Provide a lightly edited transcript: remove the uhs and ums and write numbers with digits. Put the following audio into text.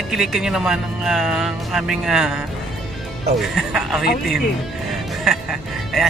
Kilikin nyo naman ang aming awitin. Ayan.